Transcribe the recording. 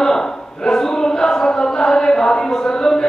रसूलुल्लाह सल्लल्लाहु अलैहि वसल्लम ने।